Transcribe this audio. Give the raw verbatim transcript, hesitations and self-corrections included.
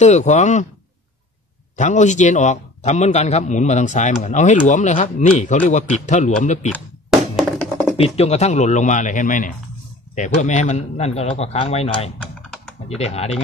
ตอร์ของ ถังออกซิเจนออกทำเหมือนกันครับหมุนมาทางซ้ายเหมือนกันเอาให้หลวมเลยครับนี่เขาเรียกว่าปิดถ้าหลวมแล้วปิด ปิดจนกระทั่งหล่นลงมาเลยเห็นไหมเนี่ย แต่เพื่อไม่ให้มันนั่นก็เราก็ค้างไว้หน่อย มันจะได้หาได้